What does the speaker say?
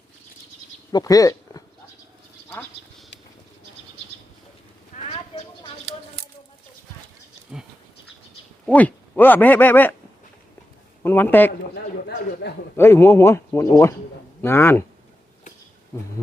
ลูกพี่ อุ้ยเออเบ๊ะเบ๊ะเบ๊ะ มันหวันแตก เฮ้ยหัวหัวหัวหัวนาน